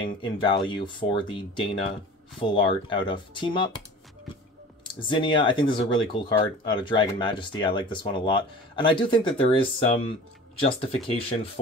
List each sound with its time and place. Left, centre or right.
0.0 s speech: left
4.8 s speech: left